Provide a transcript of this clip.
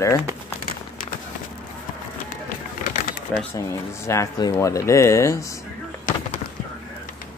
Expressing exactly what it is.